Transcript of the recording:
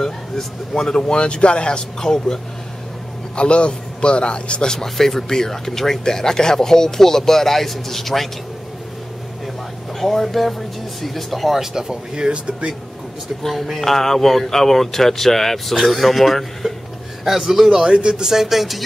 This is one of the ones. You gotta have some Cobra. I love Bud Ice. That's my favorite beer. I can drink that. I can have a whole pool of Bud Ice and just drink it. And like the hard beverages, see, this the hard stuff over here. It's the big, it's the grown man. I won't touch Absolut no more. Absolut, they did the same thing to you.